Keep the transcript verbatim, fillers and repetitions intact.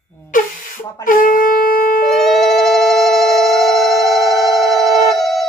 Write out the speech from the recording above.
কপালে।